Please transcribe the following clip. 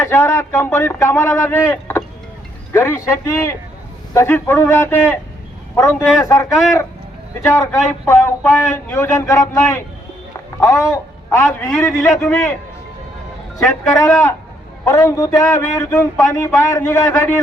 शहरात कंपनीत कामाला जाते, घरी शेती तशीच पडून राहते, परंतु हे सरकार तिच्यावर काही उपाय नियोजन करत नाही. अहो, आज विहिरी दिल्या तुम्ही शेतकऱ्याला, परंतु त्या विहिरीतून पाणी बाहेर निघायसाठी.